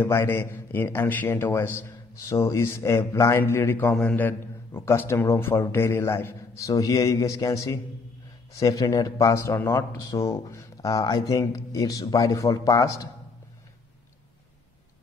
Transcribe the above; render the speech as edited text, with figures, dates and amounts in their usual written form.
By day in AncientOS. So it's a blindly recommended custom ROM for daily life. So here you guys can see safety net passed or not. So I think it's by default passed.